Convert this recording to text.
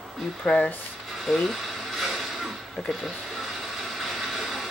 You press A. Look at this.